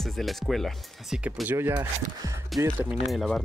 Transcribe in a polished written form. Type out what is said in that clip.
De la escuela. Así que pues yo ya terminé de lavar.